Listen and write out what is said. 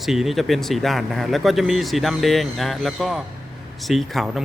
สีนี้จะเป็นสีด้านนะฮะแล้วก็จะมีสีดำแดงนะฮะแล้วก็ สีขาวน้ำ